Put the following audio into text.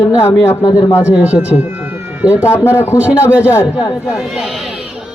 জন্য আমি আপনাদের মাঝে এসেছি। এটা আপনারা খুশি না বেজার?